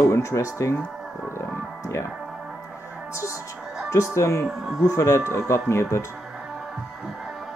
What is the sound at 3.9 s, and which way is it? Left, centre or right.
Speech, left.